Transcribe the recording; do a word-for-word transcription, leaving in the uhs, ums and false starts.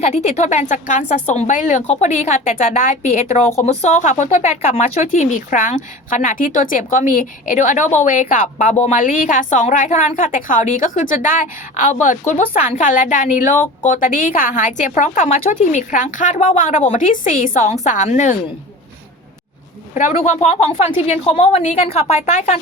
ค่ะที่ติดโทษแบนจากการสะสมใบเหลืองครบพอดีค่ะ แต่จะได้ปีเอโตรโคมุโซค่ะพ้นโทษแบนกลับมาช่วยทีมอีกครั้ง ขณะที่ตัวเจ็บก็มีเอโดอาโดโบเวกับปาโบมาลีค่ะสองรายเท่านั้นค่ะ แต่ข่าวดีก็คือจะได้อัลเบิร์ตกุนมุสานค่ะ และดานิโลโกตาดีค่ะ หายเจ็บพร้อมกลับมาช่วยทีมอีกครั้งคาดว่าวางระบบมาที่ สี่ สอง สาม หนึ่ง เราดูความพร้อมของฝั่งทีมเยือนโคโมวันนี้กันค่ะภายใต้การ